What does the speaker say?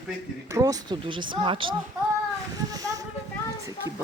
Просто дуже смачно. Ось які.